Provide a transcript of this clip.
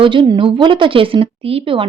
రోజు నువ్వులతో చేసిన తీపి వంట.